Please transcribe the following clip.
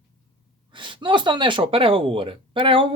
Ну, основне що, переговори. Переговори.